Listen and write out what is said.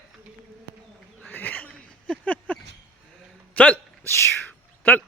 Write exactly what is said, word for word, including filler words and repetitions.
चल चल.